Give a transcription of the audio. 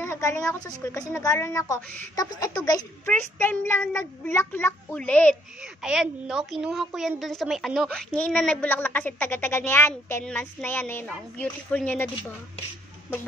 Galing ako sa school kasi nag-aral na ako. Tapos eto guys, first time lang nagbulaklak ulit. Ayan, no, kinuha ko yan dun sa may ano. Ngayon na nagbulaklak kasi tagal-tagal na yan. 10 months na yan. Ayan, oh, ang beautiful niya na, di ba?